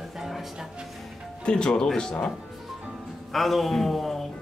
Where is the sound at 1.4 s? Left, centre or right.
Left.